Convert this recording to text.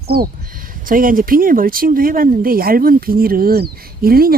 저희가 이제 비닐 멀칭도 해봤는데 얇은 비닐은 1, 2년.